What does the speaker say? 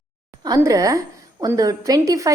ಅಂದ್ರೆ ಒಂದು 25.